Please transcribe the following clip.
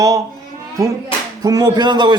분모 변한다고.